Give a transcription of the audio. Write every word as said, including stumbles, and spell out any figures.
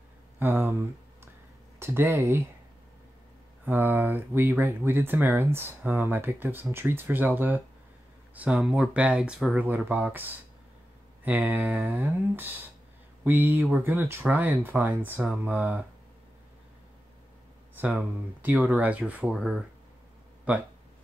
Um, today, uh, we re- we did some errands. Um, I picked up some treats for Zelda, some more bags for her litter box, and we were gonna try and find some, uh, some deodorizer for her, but